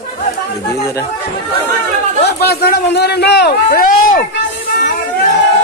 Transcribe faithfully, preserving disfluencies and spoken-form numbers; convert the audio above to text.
देखिए जरा। বন্ধ করে নাও।